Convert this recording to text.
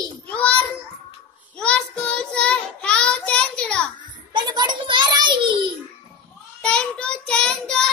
Your schools have changed. బడి బడులు మారాయి. Time to change.